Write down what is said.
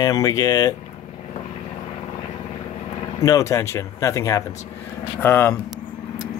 And we get no tension. Nothing happens.